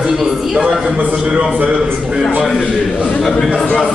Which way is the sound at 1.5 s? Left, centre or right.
Right.